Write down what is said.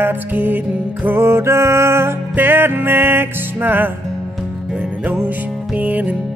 It's getting colder, that next smile. When I know she's feeling.